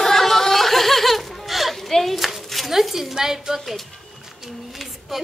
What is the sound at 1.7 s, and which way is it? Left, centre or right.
Clapping, centre.